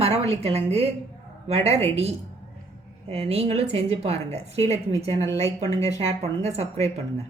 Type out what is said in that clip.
மரவள்ளிக்கிழங்கு வடை ready. நீங்களும் செஞ்சு பாருங்கள். ஸ்ரீலட்சுமி சேனல் லைக் பண்ணுங்கள், ஷேர் பண்ணுங்கள், சப்ஸ்கிரைப் பண்ணுங்கள்.